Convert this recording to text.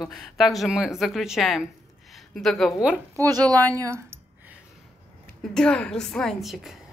Также мы заключаем договор по желанию. Да, Русланчик.